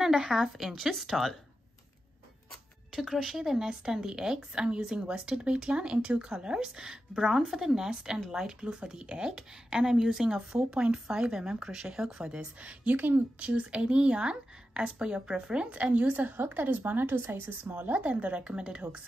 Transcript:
1.5 inches tall. To crochet the nest and the eggs, I'm using worsted weight yarn in two colors, brown for the nest and light blue for the egg, and I'm using a 4.5 mm crochet hook for this. You can choose any yarn as per your preference and use a hook that is one or two sizes smaller than the recommended hook.